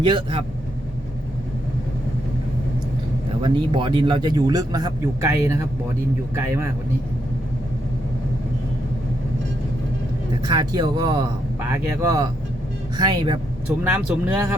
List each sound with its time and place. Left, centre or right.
0.0 s speech: right
3.4 s a man's voice: right
10.4 s a man's voice: centre
13.8 s a man's voice: centre